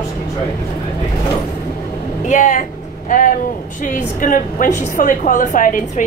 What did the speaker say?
Yeah, she's gonna, when she's fully qualified in 3